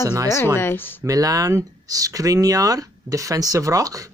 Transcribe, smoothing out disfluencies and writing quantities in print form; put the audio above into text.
It's a nice one. Nice. Milan Skriniar, defensive rock.